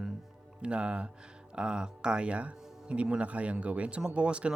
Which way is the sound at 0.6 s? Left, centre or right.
Right.